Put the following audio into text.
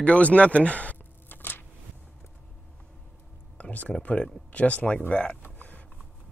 Goes nothing. I'm just going to put it just like that.